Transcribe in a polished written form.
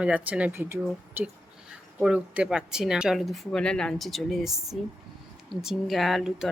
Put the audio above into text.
যাচ্ছে না, ভিডিও ঠিক করে উঠতে পারছি না। চলো দুপুরবেলা লাঞ্চে চলে এসেছি। ঝিঙ্গা আলু।